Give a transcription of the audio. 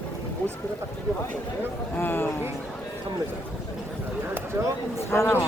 모스크가 딱 두 개밖에 없어요. 여기 3분의 자, 이해하시죠? 사람.